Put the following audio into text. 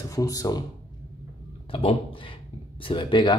Função, tá bom? Você vai pegar.